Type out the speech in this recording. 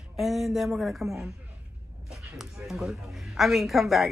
And then we're going to come home. I mean, come back.